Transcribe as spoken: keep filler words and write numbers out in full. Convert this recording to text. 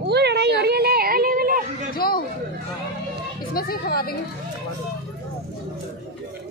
वो लड़ाई हो रही है, ले ले ले जो इसमें से खवा देंगे।